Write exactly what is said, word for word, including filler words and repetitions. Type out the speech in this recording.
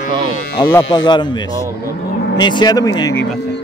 Sağ ol. Allah bazarın versin. Sağ ol. Neçədir bu inəyin qiyməti?